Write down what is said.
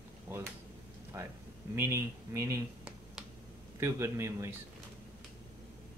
Was like many, many feel good memories.